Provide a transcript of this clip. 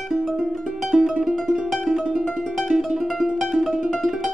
(no speech)